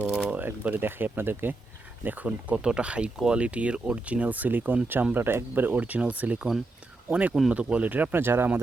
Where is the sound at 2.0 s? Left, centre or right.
Right.